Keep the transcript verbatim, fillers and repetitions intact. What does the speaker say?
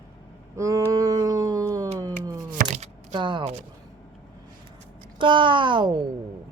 อืมเก้า เก้า